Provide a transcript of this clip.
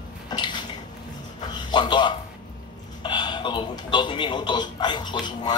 ¿Cuánto va? 2 minutos. Ay, soy su madre.